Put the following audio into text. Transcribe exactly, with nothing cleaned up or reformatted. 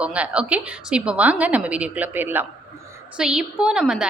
Okay, so இப்போ வாங்க நம்ம வீடியோக்குள்ளே போயிடலாம். ஸோ இப்போது நம்ம அந்த